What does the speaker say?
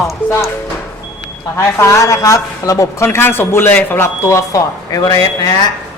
2 3ฝาท้ายฟ้านะครับ ระบบค่อนข้างสมบูรณ์เลยสำหรับตัว Ford Everest นะฮะ